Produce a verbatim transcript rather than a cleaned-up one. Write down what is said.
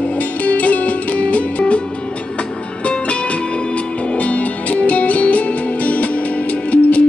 (no speech)